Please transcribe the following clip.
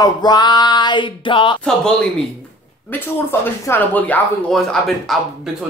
Tried to bully me. Bitch, who the fuck is you trying to bully? I've been told.